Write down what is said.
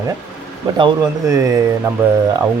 But அவர் வந்து நம்ம அவங்க.